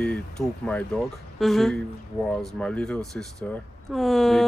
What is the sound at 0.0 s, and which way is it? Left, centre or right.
Speech, centre.